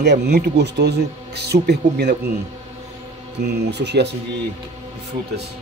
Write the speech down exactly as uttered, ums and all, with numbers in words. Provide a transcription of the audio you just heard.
É muito gostoso, super combina com, com o sushi assim de, de frutas.